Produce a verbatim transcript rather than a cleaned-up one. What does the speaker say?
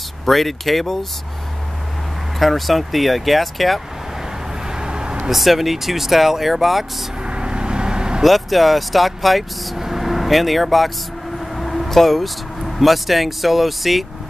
Braided cables, countersunk the uh, gas cap, the seventy-two style airbox, left uh, stock pipes and the airbox closed, Mustang solo seat.